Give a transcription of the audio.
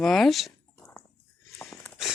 Var.